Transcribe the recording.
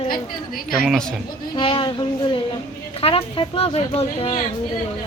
কেমন আছেন? ভাই আলহামদুলিল্লাহ, খারাপ থাকলেও ভাই বলতে হয় আলহামদুলিল্লাহ।